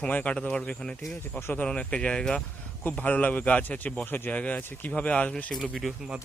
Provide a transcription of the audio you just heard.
সময় কাটাতে পারবে এখানে, ঠিক আছে। অসাধারণ একটা জায়গা, খুব ভালো লাগবে। গাছ আছে, বসার জায়গা আছে। কিভাবে আসবে সেগুলো ভিডিওর মাধ্যমে।